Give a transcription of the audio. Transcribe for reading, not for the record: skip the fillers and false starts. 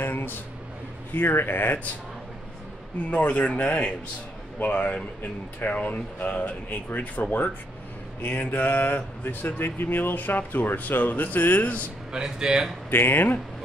Here at Northern Knives while I'm in town in Anchorage for work, and they said they'd give me a little shop tour. So this is... My name's Dan. Dan.